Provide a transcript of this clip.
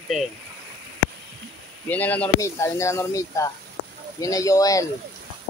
Viene la normita, viene la normita. Viene Joel.